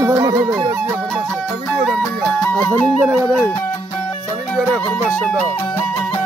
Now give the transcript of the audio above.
فرمائش ہے۔ سلیم جان ہے۔ سلیم جان فرمائش ہے۔